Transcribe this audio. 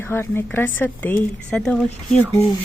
Гарної красоти, садових фігур.